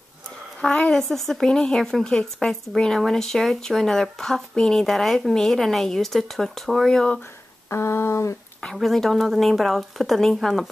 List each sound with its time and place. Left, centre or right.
0.6 s speech: centre
7.7 s a sound: left
8.7 s speech: centre